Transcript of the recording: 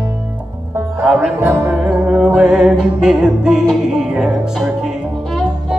I remember where you hid the extra key.